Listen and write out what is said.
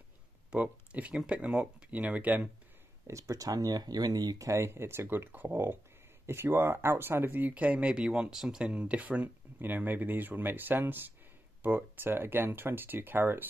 But if you can pick them up, you know, again, it's Britannia, you're in the UK, it's a good call. If you are outside of the UK, maybe you want something different, you know, maybe these would make sense. But again, 22 carats.